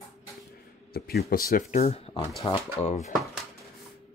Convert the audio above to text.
The pupa sifter on top of